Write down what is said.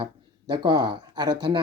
แล้วก็อาราธนา